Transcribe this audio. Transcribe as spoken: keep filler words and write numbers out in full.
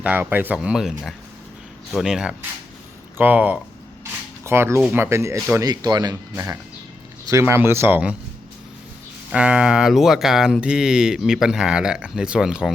ดาวไปสองหมื่นนะ ตัวนี้นะครับ ก็ คลอดลูกมาเป็นไอตัวนี้อีกตัวหนึ่งนะฮะ ซื้อมามือสอง อ่ารู้อาการที่มีปัญหาแล้วในส่วนของ